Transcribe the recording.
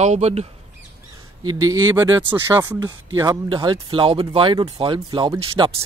Pflaumen in die Ebene zu schaffen. Die haben halt Pflaumenwein und vor allem Pflaumenschnaps.